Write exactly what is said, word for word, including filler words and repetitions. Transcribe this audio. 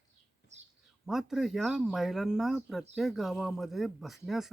मात्र ह्या महिलांना प्रत्येक गावामध्ये बसण्यासाठी.